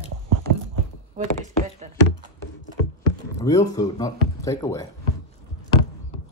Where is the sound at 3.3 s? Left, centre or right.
Centre.